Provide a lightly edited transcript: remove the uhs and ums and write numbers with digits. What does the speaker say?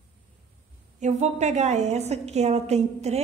Eu vou pegar essa que ela tem